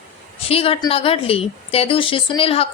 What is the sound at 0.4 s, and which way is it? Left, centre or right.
A woman's voice, left.